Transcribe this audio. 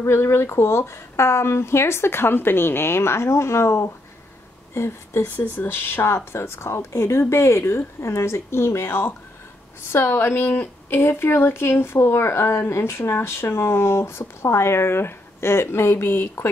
Really, really cool. Here's the company name. I don't know if this is the shop, though. It's called Eruberu, and there's an email. So, I mean, if you're looking for an international supplier, it may be